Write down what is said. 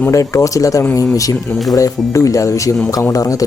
നമ്മുടെ ടോർച്ച് ഇല്ലാത്തതാണ് മെയിൻ വിഷയം. നമുക്കിവിടെ ഫുഡും ഇല്ലാത്ത വിഷയം, നമുക്ക് അങ്ങോട്ട് ഇറങ്ങത്തില്ല.